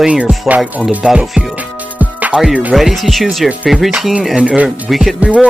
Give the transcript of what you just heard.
Your flag on the battlefield. Are you ready to choose your favorite team and earn wicked rewards?